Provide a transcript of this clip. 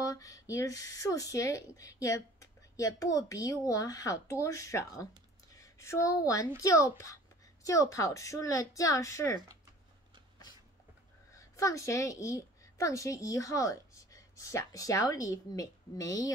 你数学也不比我好多少。”说完就跑出了教室。放学以后，小李没。